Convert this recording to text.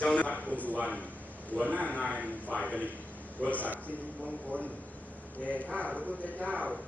เจ้าหน้าที่พงสุวรรณหัวหน้างานฝ่ายผลิตบริษัท สิริมงคล แก่ข้าพระพุทธเจ้า